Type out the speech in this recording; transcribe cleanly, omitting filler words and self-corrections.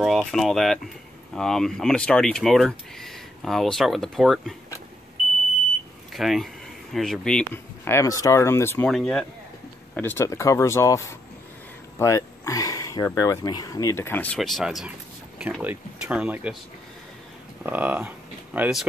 Off and all that. I'm going to start each motor. We'll start with the port. Okay, here's your beep. I haven't started them this morning yet. I just took the covers off, but here, bear with me. I need to kind of switch sides. I can't really turn like this. All right, this